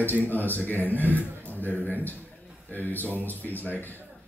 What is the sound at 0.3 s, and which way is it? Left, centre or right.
A man's voice, left.